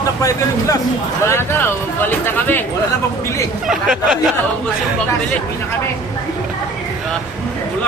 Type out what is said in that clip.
Na fiberglass. Wala na, balik na kami. Wala na pambili. Ubus yung pambili. Uwi na kami. Wala.